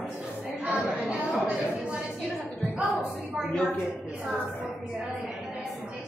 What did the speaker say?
No, but if you want to, You don't have to drink. Oh, so you've already marked You'll get it. Okay.